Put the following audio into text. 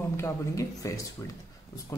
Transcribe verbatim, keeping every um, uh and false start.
हम क्या बोलेंगे, फेस विड्थ। उसको।